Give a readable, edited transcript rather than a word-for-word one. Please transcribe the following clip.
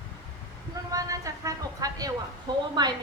นุ่นว่าน่าจะคาดอกคาดเอวอะเพราะว่าใบ